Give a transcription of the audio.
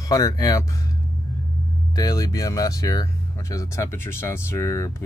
100 amp Daly BMS here, which has a temperature sensor,